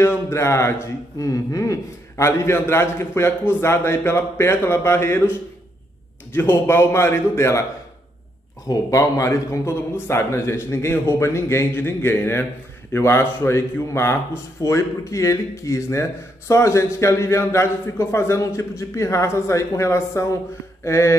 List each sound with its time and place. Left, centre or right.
0.0 s a man's voice: left
6.3 s a man's voice: left
8.6 s a man's voice: left